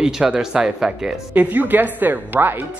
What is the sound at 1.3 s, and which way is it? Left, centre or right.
A woman's voice, right.